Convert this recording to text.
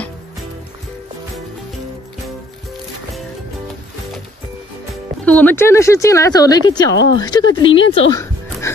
我们真的是进来走了一个角，这个里面走。